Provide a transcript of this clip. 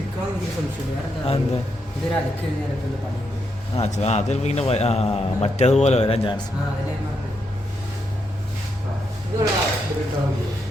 എനിക്കൊരു സംശയം, വേറെ എന്താ? അതെന്താ? ഇതൊരു അലക്കി കഴിഞ്ഞാൽ ചിലപ്പോൾ പണി. ആ, അത് ചിലപ്പോൾ ഇങ്ങനെ മറ്റേതുപോലെ വരാൻ ചാൻസ്. ആ, അതല്ലേ ഞാൻ പറഞ്ഞത്. ഇത് കൊള്ളാം.